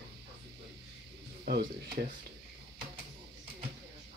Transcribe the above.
Oh, is there shift?